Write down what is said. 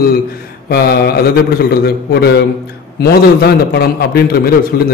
அதாவது எப்படி சொல்றது, ஒரு மோதல் தான் இந்த படம் அப்படின்ற மாதிரி அவர் சொல்லி.